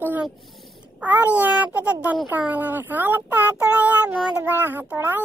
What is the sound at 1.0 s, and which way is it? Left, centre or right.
Child singing, centre.